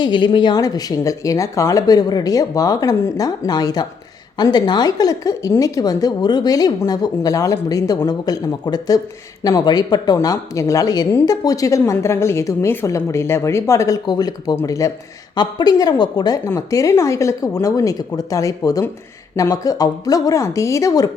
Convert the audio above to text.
எளிமையான விஷயங்கள். ஏன்னா காலபைரவருடைய வாகனம் தான் நாய் தான். அந்த நாய்களுக்கு இன்றைக்கி வந்து ஒருவேளை உணவு உங்களால் முடிந்த உணவுகள் நம்ம கொடுத்து நம்ம வழிபட்டோன்னா, எங்களால் எந்த பூஜைகள் மந்திரங்கள் எதுவுமே சொல்ல முடியல, வழிபாடுகள் கோவிலுக்கு போக முடியல அப்படிங்கிறவங்க கூட நம்ம தெரு நாய்களுக்கு உணவு இன்றைக்கி கொடுத்தாலே போதும், நமக்கு அவ்வளோ ஒரு அதீத ஒரு